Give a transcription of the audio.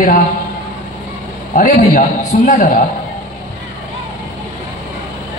रहा। अरे भैया सुनना जरा।